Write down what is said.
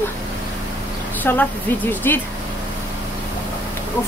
ان شاء الله في فيديو جديد.